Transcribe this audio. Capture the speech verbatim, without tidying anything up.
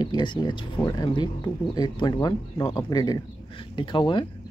P S C H four M B two two eight point one now upgraded लिखा हुआ है।